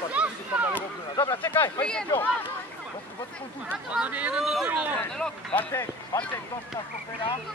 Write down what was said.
Dobra, czekaj, panie sędzio! Panowie, jeden do tyłu! Bartek, Bartek, zostaw stopera.